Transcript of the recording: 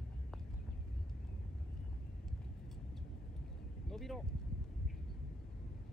伸びろ。